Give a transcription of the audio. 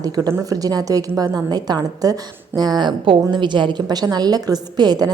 നമ്മൾ ഫ്രിഡ്ജിനകത്ത് വയ്ക്കുമ്പോൾ അത് നന്നായി തണുത്ത് പോകുമെന്ന് വിചാരിക്കും. പക്ഷേ നല്ല ക്രിസ്പി ആയി തന്നെ.